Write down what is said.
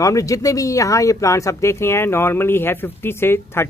Normally जितने भी यहाँ ये प्लांट्स आप देख रहे हैं नॉर्मली है 50 से 30।